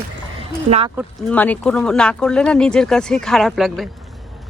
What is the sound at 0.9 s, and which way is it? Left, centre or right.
Speech, centre.